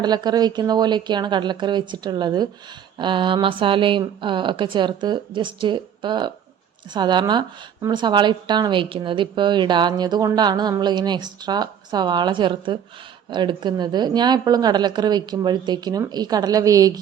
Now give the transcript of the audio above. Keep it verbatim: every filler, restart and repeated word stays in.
കടലക്കറി വെക്കുന്ന പോലെയൊക്കെയാണ് കടലക്കറി വെച്ചിട്ടുള്ളത്. മസാലയും ഒക്കെ ചേർത്ത് ജസ്റ്റ് ഇപ്പോൾ സാധാരണ നമ്മൾ സവാള ഇട്ടാണ് വയ്ക്കുന്നത്. ഇപ്പോൾ ഇടാഞ്ഞത് കൊണ്ടാണ് നമ്മളിങ്ങനെ എക്സ്ട്രാ സവാള ചേർത്ത് എടുക്കുന്നത്. ഞാൻ എപ്പോഴും കടലക്കറി വെക്കുമ്പോഴത്തേക്കിനും ഈ കടല വേകി.